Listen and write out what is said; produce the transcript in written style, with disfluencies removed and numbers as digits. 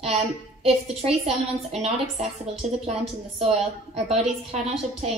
If the trace elements are not accessible to the plant in the soil, our bodies cannot obtain